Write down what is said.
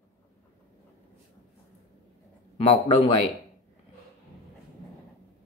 Một đơn vị.